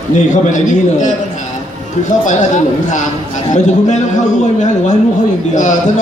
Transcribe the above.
นี่เข้าไปในนี้เลย แก้ปัญหาคือเข้าไปแล้วอาจจะหลงทางหาทาง หมายถึงคุณแม่ต้องเข้าด้วยไหมฮะหรือว่าให้ลูกเข้าอย่างเดียว ถ้า